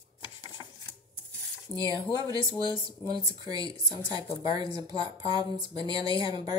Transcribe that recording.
Yeah, whoever this was wanted to create some type of burdens and problems, but now they having burdens.